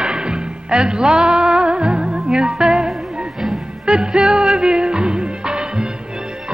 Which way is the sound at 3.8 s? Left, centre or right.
Centre.